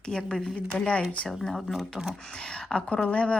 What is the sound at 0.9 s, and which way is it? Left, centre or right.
Speech, left.